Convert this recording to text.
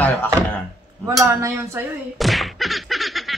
Tayo, akin na. Wala na yun sa'yo eh.